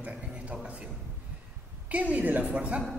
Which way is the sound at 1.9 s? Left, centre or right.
Right.